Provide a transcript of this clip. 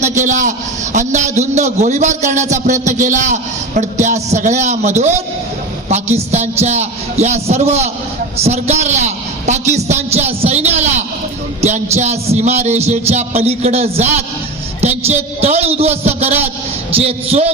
केला, अंधाधुंद गोळीबार करण्याचा प्रयत्न केला, पण त्या सगळ्यामधून पाकिस्तानच्या या सर्व सरकारला, पाकिस्तानच्या सैन्याला त्यांच्या सीमारेषेच्या पलीकडे जात त्यांचे तळ उद्ध्वस्त करत जे चोख.